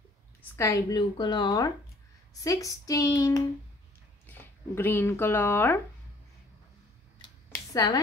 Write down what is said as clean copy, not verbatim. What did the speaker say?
Sky blue color 16. Green color 17.